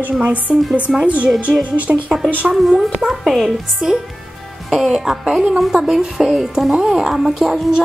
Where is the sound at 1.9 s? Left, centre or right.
Centre.